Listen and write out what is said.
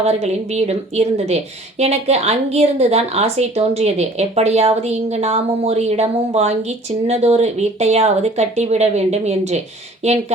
அவர்களின் வீடும் இருந்தது. எனக்கு அங்கிருந்துதான் ஆசை தோன்றியது. எப்படியாவது இங்கு நாமும் ஒரு இடமும் வாங்கிச் சின்னதொரு வீட்டையாவது கட்டிவிட வேண்டும் என்று. என்.